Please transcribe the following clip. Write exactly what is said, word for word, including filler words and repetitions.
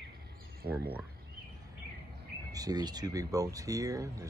or more. You see these two big bolts here? There's